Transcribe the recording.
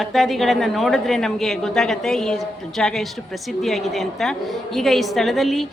ಭಕ್ತಾದಿಗಳನ್ನು ನೋಡಿದ್ರೆ ನಮಗೆ ಗೊತ್ತಾಗತ್ತೆ ಈ ಜಾಗ ಎಷ್ಟು ಪ್ರಸಿದ್ಧಿಯಾಗಿದೆ ಅಂತ. ಈಗ ಈ ಸ್ಥಳದಲ್ಲಿ.